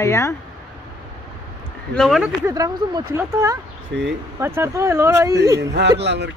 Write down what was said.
Allá. Lo bueno que se trajo su mochilota, ¿verdad? Sí. Para echar todo el oro ahí. Llenarla, a ver.